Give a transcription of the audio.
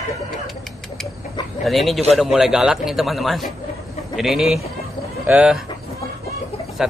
Dan ini juga udah mulai galak nih teman-teman. Jadi ini.